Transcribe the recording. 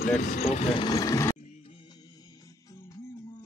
Let's go friend.